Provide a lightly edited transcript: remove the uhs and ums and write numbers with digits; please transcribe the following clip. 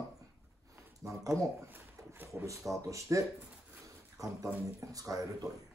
なんかもホルスターとして簡単に使えるという。